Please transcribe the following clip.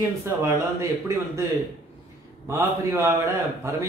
அவள் வந்து எப்படி வந்து மகாபெரிவாவோட.